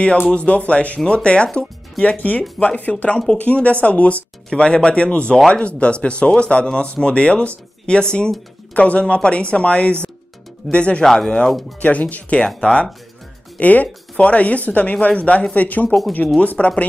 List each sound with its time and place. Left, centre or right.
0.3 s speech: left
2.0 s speech: left; by 11.6 s centre
11.8 s speech: left
13.6 s speech: left